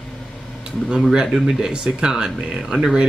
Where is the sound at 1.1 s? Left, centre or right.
Centre.